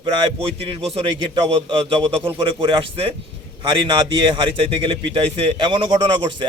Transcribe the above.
প্রায় 35 বছর এই ঘেরটা জবরদখল করে করে আসছে, হাড়ি না দিয়ে হাড়ি চাইতে গেলে পিটাইছে, এমনও ঘটনা ঘটছে।